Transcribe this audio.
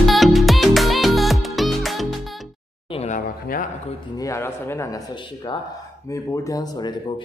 မင်္ဂလာပါခင်ဗျာ။အခုဒီနေ့ကတော့စာမျက်နှာ28ကမေဘိုးတန်းဆိုတဲ့တပုတ်။